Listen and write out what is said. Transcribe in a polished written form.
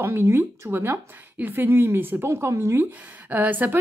Minuit, tout va bien. Il fait nuit, mais c'est pas encore minuit. Ça peut